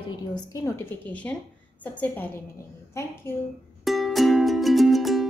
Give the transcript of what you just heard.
Videos के notification सबसे पहले मिलेंगे। Thank you.